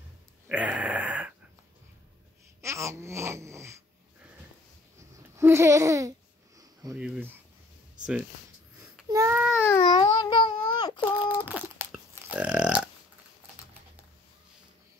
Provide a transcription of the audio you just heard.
How about you sit? No, I don't want to.